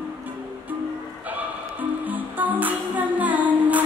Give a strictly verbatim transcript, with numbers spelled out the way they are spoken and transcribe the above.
ต้องยิ่งประมาณ